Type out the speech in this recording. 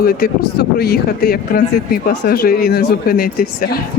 Просто проїхати як транзитний пасажир і не зупинитися.